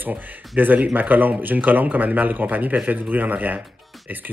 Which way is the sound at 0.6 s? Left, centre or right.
Right.